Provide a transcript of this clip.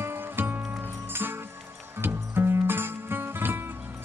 (no speech)